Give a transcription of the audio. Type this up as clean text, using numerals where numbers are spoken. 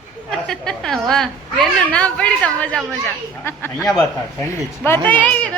વાહ, બેનનું નામ પડી તો મજા મજા. અહીંયા બતા સેન્ડવિચ. બતાવી આવી.